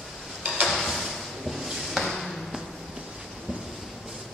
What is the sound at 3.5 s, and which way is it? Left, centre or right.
Thunder, centre.